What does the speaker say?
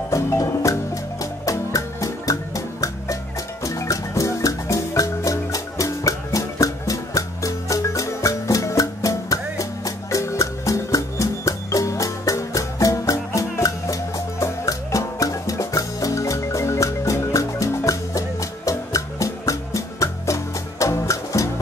(no speech)